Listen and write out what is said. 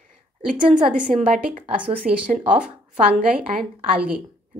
Lichens are the symbiotic association of fungi and algae.